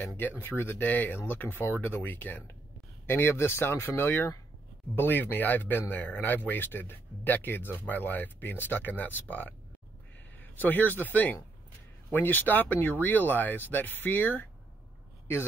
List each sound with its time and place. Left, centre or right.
0.2 s speech: left